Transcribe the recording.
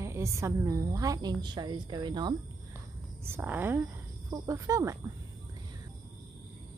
There is some lightning shows going on, so I thought we'll film it.